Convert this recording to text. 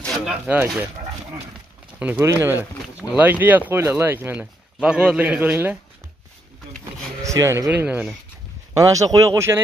Ha aka. Buni ko'ringlar mana. Like deyapti qo'ylar, like mana. Baquvvatligini ko'ringlar. Suyagini ko'ringlar mana. Mana shu qo'ya qo'shgan.